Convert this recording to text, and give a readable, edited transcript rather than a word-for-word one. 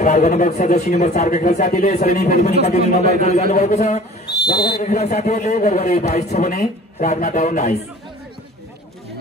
गर्नुभएको छ Jersey number 4 का खेलाडी साथीले। यसरी नै फेरि पनि कन्टिन्यू नम्बर जोडी जानुभएको छ गरगरेका खेलाडी साथीहरूले। गरगरे 22 छ भने राजमाता 19।